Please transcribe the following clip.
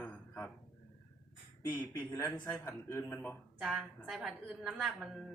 ครับ ปีที่แล้วนี่ใช้พันธุ์อื่นแมันบ่ จ้าใส่พันธุ์อื่นน้ำหนักมัน